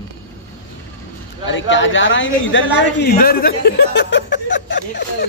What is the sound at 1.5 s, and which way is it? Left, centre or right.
A man's voice, left.